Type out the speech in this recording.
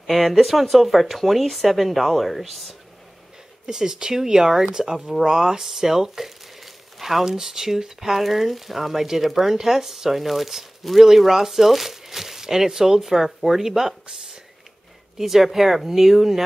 And this one sold for $27. This is 2 yards of raw silk houndstooth pattern. I did a burn test, so I know it's really raw silk, and it sold for 40 bucks. These are a pair of new